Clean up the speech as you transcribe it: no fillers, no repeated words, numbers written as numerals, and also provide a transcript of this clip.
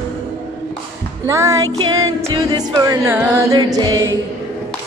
And I can't do this for another day.